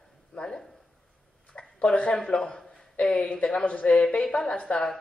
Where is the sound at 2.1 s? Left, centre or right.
Centre.